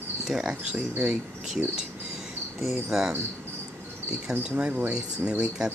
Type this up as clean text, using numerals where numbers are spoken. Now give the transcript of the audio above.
They're actually very cute. They come to my voice and they wake up.